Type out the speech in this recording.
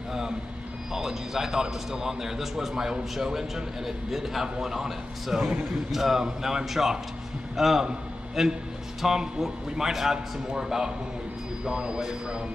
Apologies, I thought it was still on there. This was my old show engine, and it did have one on it. So now I'm shocked. And Tom, we might add some more about when we've gone away from.